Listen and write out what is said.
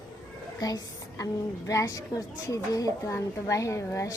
Guys, আমি brush করছি, যেহেতু আমি তো বাইরে ব্রাশ।